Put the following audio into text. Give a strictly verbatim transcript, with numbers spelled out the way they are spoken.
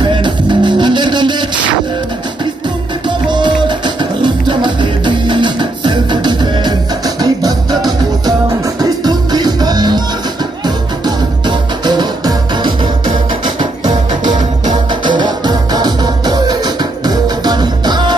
Hundred hundred. ఇస్తుంది power Rudramadevi self defence నీ భద్రత కోసం ఇస్తుంది.